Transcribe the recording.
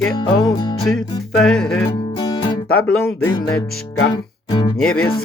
Oczy twe, ta blondyneczka, niebieskie.